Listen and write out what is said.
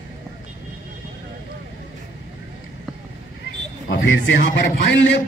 और फिर से यहाँ पर फाइन लेग।